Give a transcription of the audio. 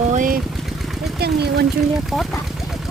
Peb thiaj ua ntswg liag pob tas.